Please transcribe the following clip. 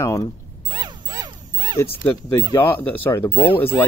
It's the roll is like.